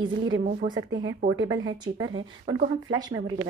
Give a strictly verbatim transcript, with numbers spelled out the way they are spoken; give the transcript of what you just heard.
Easily remove हो सकते हैं, पोर्टेबल हैं, चीपर हैं, उनको हम flash memory device.